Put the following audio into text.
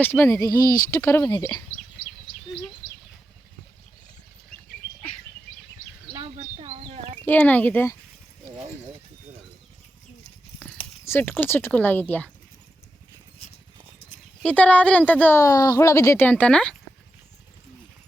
ಎಷ್ಟು ಬಂದಿದೆ? ಈ ಇಷ್ಟು ಕರು ಬಂದಿದೆ. ಏನಾಗಿದೆ? ಸುಟ್ಕುಲ್ ಸುಟ್ಕುಲ್ ಆಗಿದೆಯಾ? ಈ ಥರ ಆದರೆ ಎಂಥದ್ದು ಹುಳ ಬಿದ್ದೈತೆ ಅಂತನಾ?